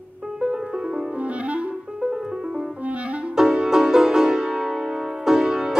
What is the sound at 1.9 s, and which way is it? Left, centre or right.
Music, centre.